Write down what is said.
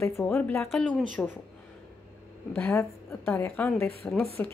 نضيفو غير بالعقل ونشوفو بهذه الطريقة. نضيف نص.